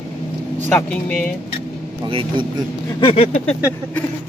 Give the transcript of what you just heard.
Stocking man. Okay, good, good.